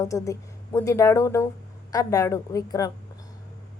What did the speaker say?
అవుతుంది. ముందు నడువు నువ్వు అన్నాడు విక్రమ్.